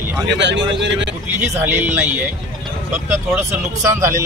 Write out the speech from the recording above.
कुठलीही झालेली नाही आहे, फक्त थोडंसं नुकसान झालेलं.